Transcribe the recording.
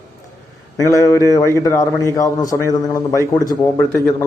നിങ്ങൾ ഒരു വൈകിട്ട് ഒരു 6 മണിയൊക്കെ ആവുന്ന സമയത്ത് നിങ്ങളൊന്ന് ബൈക്ക് ഓടിച്ച് പോകുമ്പോഴത്തേക്ക് നമ്മൾ